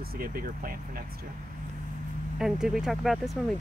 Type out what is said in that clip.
Just to get a bigger plant for next year. And did we talk about this one? We